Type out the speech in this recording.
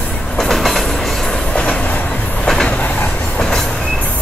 (no speech)